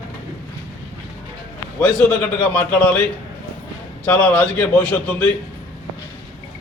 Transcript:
వయసు తగ్గట్టుగా మాట్లాడాలి. చాలా రాజకీయ భవిష్యత్తు ఉంది.